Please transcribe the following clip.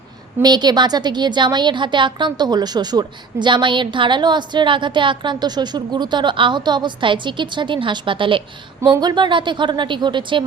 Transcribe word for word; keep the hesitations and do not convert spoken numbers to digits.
মেয়েকে বাঁচাতে গিয়ে জামাইয়ের হাতে আক্রান্ত হলো শ্বশুর। জামাইয়ের ধারালো অস্ত্রের আঘাতে আক্রান্ত শ্বশুর গুরুতর আহত অবস্থায় চিকিৎসাধীন হাসপাতালে। মঙ্গলবার রাতে ঘটনাটি ঘটেছে।